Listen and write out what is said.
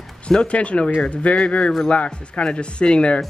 There's no tension over here. It's very, very relaxed. It's kind of just sitting there.